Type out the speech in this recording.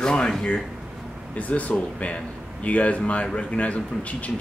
Drawing here is this old man. You guys might recognize him from Cheech and